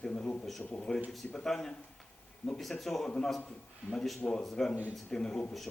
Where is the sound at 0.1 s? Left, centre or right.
Left.